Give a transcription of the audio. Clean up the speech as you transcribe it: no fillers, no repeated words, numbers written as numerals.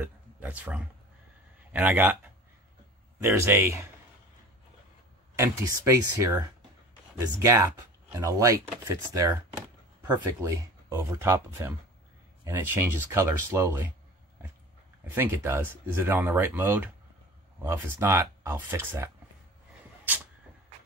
That's from. And there's a empty space here, this gap, and a light fits there perfectly over top of him. And it changes color slowly. I think it does. Is it on the right mode? Well, if it's not, I'll fix that.